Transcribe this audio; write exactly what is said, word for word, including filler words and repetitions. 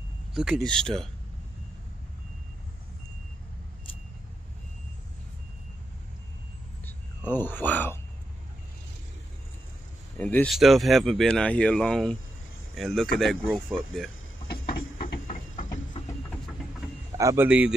Look at this stuff. Oh, wow. And this stuff haven't been out here long. And look at that growth up there. I believe